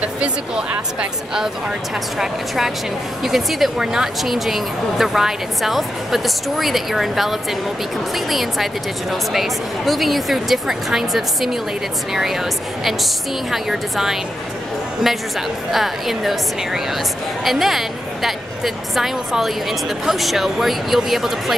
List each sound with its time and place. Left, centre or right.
0.0 s speech: centre
2.1 s a woman's voice: centre
15.7 s a woman's voice: centre